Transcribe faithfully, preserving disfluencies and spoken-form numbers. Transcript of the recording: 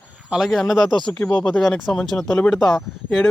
అలాగే అన్నదాత సుఖీభవ పథకానికి సంబంధించిన తొలి విడత ఏడు.